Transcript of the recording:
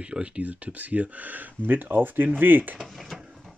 Ich euch diese Tipps hier mit auf den Weg.